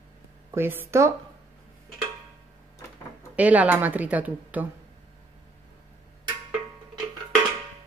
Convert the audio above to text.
Questo e la lama trita tutto.